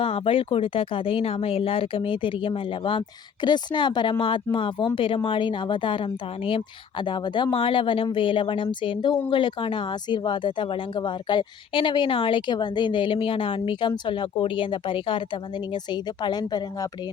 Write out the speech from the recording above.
அவள் கொடுத்த கதை நாம் எல்லாருக்குமே தெரியும் அல்லவா? கிருஷ்ண பரமாத்மாவும் பெருமாளின் அவதாரம் தானே. அதாவது மாலவனும் வேலவனும் சேர்ந்து உங்களுக்கான ஆசீர்வாதத்தை வழங்குவார்கள். எனவே நாளைக்கு வந்து இந்த எளிமையான ஆன்மீகம் சொல்லக்கூடிய இந்த பரிகாரத்தை வந்து நீங்கள் செய்து பலன் பெறுங்க அப்படின்னு.